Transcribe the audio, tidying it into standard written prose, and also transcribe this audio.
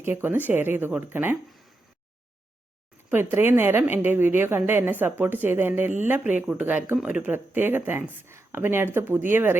ഒന്ന് ഷെയർ ചെയ്ത് കൊടുക്കണേ. അപ്പോൾ ഇത്രയും നേരം എന്റെ വീഡിയോ കണ്ട് എന്നെ സപ്പോർട്ട് ചെയ്ത എന്റെ എല്ലാ പ്രിയ കൂട്ടുകാർക്കും ഒരു പ്രത്യേക thanks. അപ്പോൾ ഇനി അടുത്ത പുതിയ